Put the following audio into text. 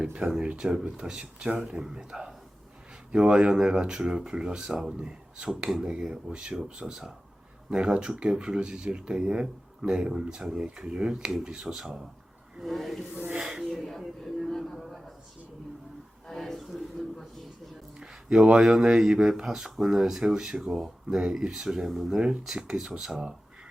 1편 1절부터 10절입니다. 여호와여, 내가 주를 불러싸우니 속히 내게 오시옵소서. 내가 주께 부르짖을 때에 내 음성에 귀를 기울이소서. 여호와여, 내 입에 파수꾼을 세우시고 내 입술의 문을 지키소서.